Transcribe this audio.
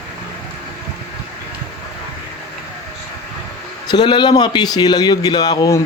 So ganun lang mga PC, lang yung ginawa kong.